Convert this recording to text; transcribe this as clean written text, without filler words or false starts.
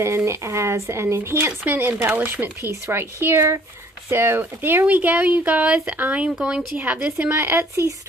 Then as an enhancement embellishment piece right here. So there we go, you guys. I am going to have this in my Etsy store.